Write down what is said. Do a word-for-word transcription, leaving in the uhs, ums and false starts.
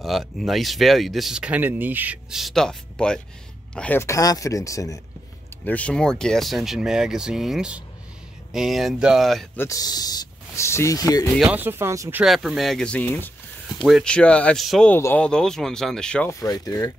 Uh, nice value. This is kind of niche stuff, but I have confidence in it. There's some more gas engine magazines. And uh, let's see here. He also found some Trapper magazines, which uh, I've sold all those ones on the shelf right there.